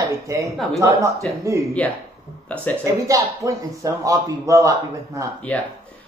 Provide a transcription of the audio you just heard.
Everything. Try No, we won't. not to lose. Yeah, that's it. So, if we get a point in some, I'll be well happy with that. Yeah.